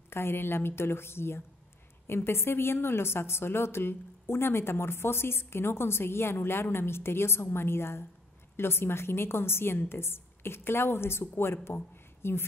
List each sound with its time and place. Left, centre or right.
0.1 s a woman's voice: left